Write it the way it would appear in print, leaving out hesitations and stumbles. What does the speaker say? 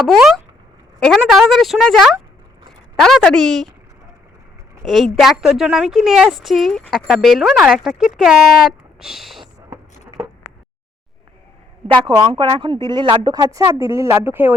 বাবু এখানে তাড়াতাড়ি শুনে যা, তাড়াতাড়ি। এই দেখ তোর জন্য আমি কি নিয়ে এসেছি, একটা বেলুন আর একটা কিটক্যাট। দেখো অঙ্কন এখন দিল্লি লাড্ডু খাচ্ছে, আর দিল্লির লাড্ডু খেয়ে।